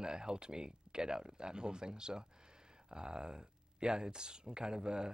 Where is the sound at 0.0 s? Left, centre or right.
Centre.